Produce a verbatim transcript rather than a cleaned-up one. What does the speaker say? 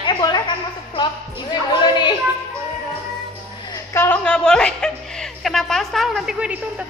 Eh boleh kan masuk vlog? Izin dulu nih. Kalau nggak boleh, kena pasal nanti gue dituntut.